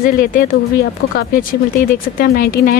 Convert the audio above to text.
लेते हैं तो वो भी आपको काफ़ी अच्छी मिलती है। देख सकते हैं हम 99।